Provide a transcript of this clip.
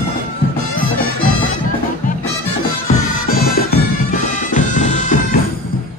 (no speech)